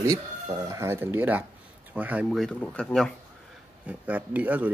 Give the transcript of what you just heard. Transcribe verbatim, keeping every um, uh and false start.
Clip và hai thằng đĩa đạp cho hai mươi tốc độ khác nhau. Gạt đĩa rồi.